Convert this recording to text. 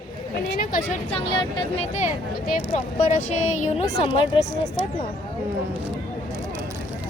पण हे ना कशात चांगले वाटतात माहिती आहे? ते प्रॉपर असे समर ड्रेसेस असतात ना.